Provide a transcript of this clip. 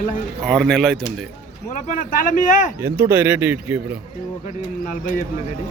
6 నెలలు అవుతుంది. ఎంత ఉంటుంది రేటు వీటికి ఇప్పుడు? 1.40 చెప్పిన.